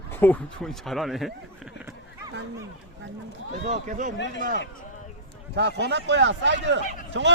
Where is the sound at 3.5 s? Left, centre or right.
Right.